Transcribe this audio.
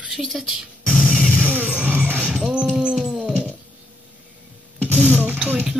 Pročitati. O, umro čovjek.